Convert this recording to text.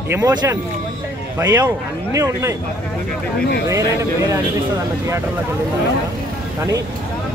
Emotion, భయం అన్నీ ఉన్నాయి. వేరే వేరే అనిపిస్తుంది అన్న థియేటర్లోకి వెళ్ళిన తర్వాత. కానీ.